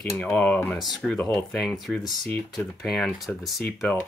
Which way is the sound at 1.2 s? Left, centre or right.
Centre.